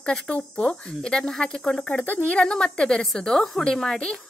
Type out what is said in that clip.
ಅಷ್ಟು ಉಪ್ಪು ಇದನ್ನು ಹಾಕಿಕೊಂಡು ಕಡ್ದು ನೀರನ್ನು ಮತ್ತೆ ಬೆರೆಸುದು, ಹುಡಿ ಮಾಡಿ.